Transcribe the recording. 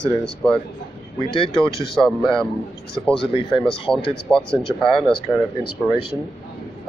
But we did go to some supposedly famous haunted spots in Japan as kind of inspiration.